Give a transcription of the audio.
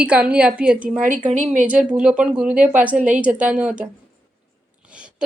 કામલી આપી હતી. મારી ઘણી મેજર ભૂલો પણ ગુરુદેવ પાસે લઈ જતા ન હતા. તો.